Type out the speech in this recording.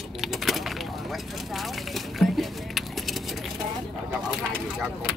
Ở trong ẩu này gì sao?